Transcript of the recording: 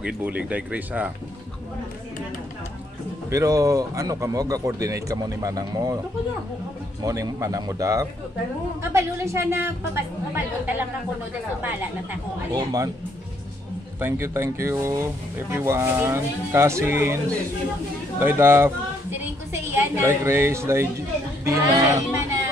Gid bulig, Day Grace, ha. Pero ano kamo, ga-coordinate kamo ni manang mo? Mo ni manang mo, Dap? Kabalo lang siya na pabalo ta lang ka kuno, das bala na ta ko. Oo man. Thank you, thank you, everyone. Cousins, Day Dap, Siling ko sa iya na. Day Grace, Day Dina. Ay, Manang.